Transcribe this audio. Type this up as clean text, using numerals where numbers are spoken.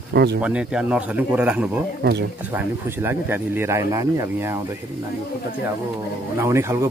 भन्ने त्यहाँ नर्सहरूले पनि कुरा राख्नुभयो। त्यसको हामीले खुसी लाग्यो। त्यहाँदेखि लिएर आयो नानी। अब यहाँ आउँदाखेरि नानीको खुट्टा चाहिँ अब नहुने खालको।